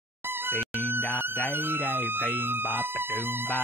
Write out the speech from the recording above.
Ding da day day ding ba ba doom ba.